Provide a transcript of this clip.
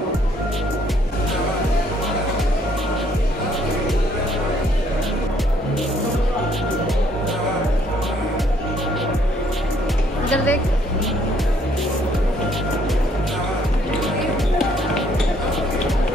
इधर देख।